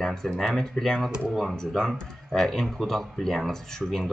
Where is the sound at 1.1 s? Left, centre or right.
Centre.